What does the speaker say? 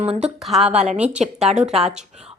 ముందు కావాలని చెప్తాడు రాజు.